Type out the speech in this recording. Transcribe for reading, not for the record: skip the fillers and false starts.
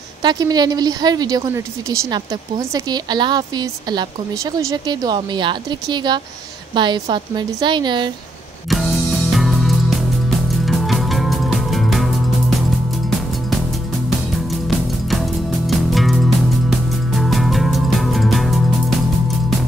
ताकि मेरी आने वाली हर वीडियो का नोटिफिकेशन आप तक पहुंच सके। अल्लाह हाफिज़। अल्लाह आपको हमेशा खुश रखे, दुआ में याद रखिएगा। Bye Fatima designer.